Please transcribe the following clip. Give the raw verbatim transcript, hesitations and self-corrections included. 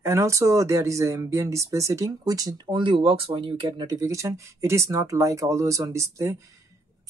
And also there is an ambient display setting, which only works when you get notification. It is not like always on display.